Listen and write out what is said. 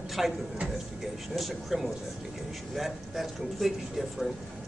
Type of investigation. This is a criminal investigation. That's completely different.